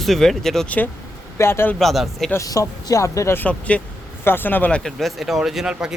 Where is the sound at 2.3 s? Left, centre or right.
Left.